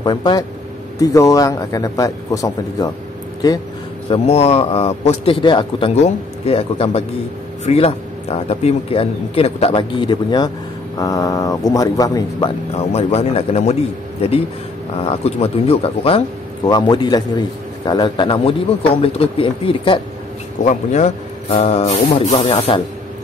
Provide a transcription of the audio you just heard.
0.4, 3 orang akan dapat 0.3. Okey, semua postage dia aku tanggung. Okey, aku akan bagi free lah. Tapi mungkin aku tak bagi dia punya rumah reed valve ni, sebab rumah reed valve ni nak kena modi. Jadi aku cuma tunjuk kat korang, korang modi lah sendiri. Kalau tak nak modi pun korang boleh terus PMP dekat korang punya rumah reed valve yang asal.